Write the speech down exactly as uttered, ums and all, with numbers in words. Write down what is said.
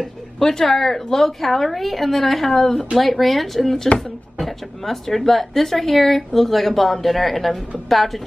Which are low calorie, and then I have light ranch and just some ketchup and mustard. But this right here looks like a bomb dinner, and I'm about to